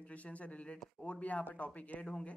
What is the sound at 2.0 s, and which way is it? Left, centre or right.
Speech, centre.